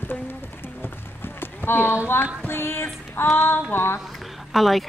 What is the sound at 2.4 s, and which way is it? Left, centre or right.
Female singing, left.